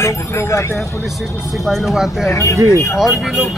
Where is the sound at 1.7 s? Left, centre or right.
Centre.